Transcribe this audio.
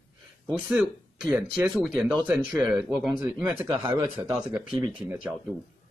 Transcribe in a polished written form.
不是点接触点都正确了，握工字，因为这个还会扯到这个 pivoting 的角度。